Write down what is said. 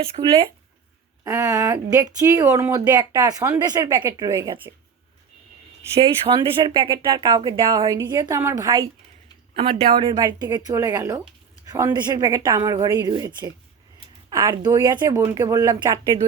খুলে দেখছি ওর মধ্যে একটা সন্দেশের প্যাকেট রয়ে গেছে। সেই সন্দেশের প্যাকেটটা আর কাউকে দেওয়া হয়নি, যেহেতু আমার ভাই আমার দেওরের বাড়ি থেকে চলে গেল, সন্দেশের প্যাকেটটা আমার ঘরেই রয়েছে। আর দই আছে, বোনকে বললাম 4টে দই।